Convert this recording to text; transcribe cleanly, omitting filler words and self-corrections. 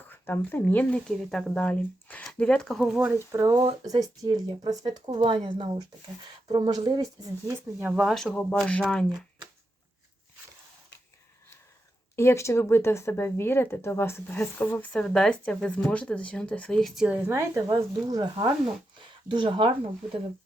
там, племінників і так далі. Дев'ятка говорить про застілля, про святкування, знову ж таки, про можливість здійснення вашого бажання. І якщо ви будете в себе вірити, то у вас обов'язково все вдасться, ви зможете досягнути своїх цілей. Знаєте, у вас дуже гарно буде.